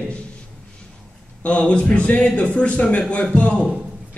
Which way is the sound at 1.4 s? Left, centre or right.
Left.